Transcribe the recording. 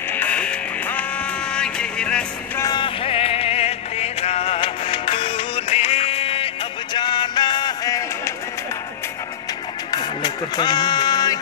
हाँ, यही रास्ता है तेरा, तूने अब जाना है। लवकर.